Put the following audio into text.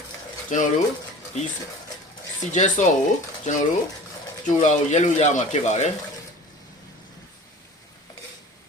ကျွန်တော်တို့ဒီဆီချက်ဆော့ကိုကျွန်တော်တို့ကျိုတာကိုရက်လို့ရမှာဖြစ်ပါတယ်။